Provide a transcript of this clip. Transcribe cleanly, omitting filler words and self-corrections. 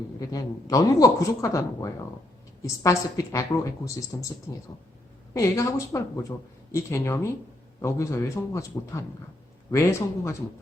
대한 연구가 부족하다는 거예요. 이 specific agro ecosystem setting에서. 얘가 하고 싶은 말은 그거죠. 이 개념이 여기서 왜 성공하지 못하는가? 왜 성공하지 못하는가?